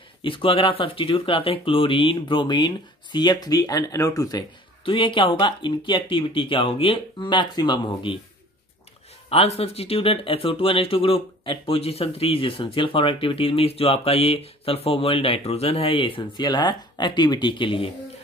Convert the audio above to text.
इसको अगर आप सब्सटीट्यूट कराते हैं chlorine, bromine, CF3 and NO2 से, तो ये क्या होगा, इनकी एक्टिविटी क्या होगी, मैक्सिमम होगी। Unsubstituted SO2 NH2 group at position 3 is essential for activity, means जो आपका ये सल्फोमोइल नाइट्रोजन है ये एसेंशियल है एक्टिविटी के लिए।